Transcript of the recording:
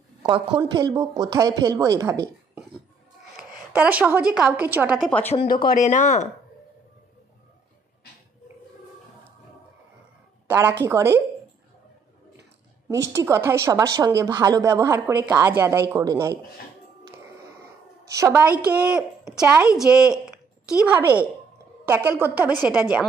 কখন ফেলবো, কোথায় ফেলবো, এভাবে। তারা সহজে কাউকে চটাতে পছন্দ করে না। তারা কি করে? মিষ্টি কথায় সবার সঙ্গে ভালো ব্যবহার করে কাজ আদায় করে নেয়। সবাইকে চাই যে কিভাবে ট্যাকেল করতে হবে সেটা যেমন।